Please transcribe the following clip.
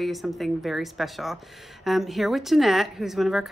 You something very special. I'm here with Jeanette, who's one of our